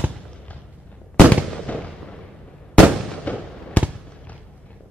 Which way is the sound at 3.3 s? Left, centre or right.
Left.